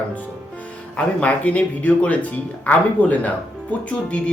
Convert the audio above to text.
আমি মাকে নিয়ে ভিডিও করেছি, আমি বলে না, প্রচুর দিদি।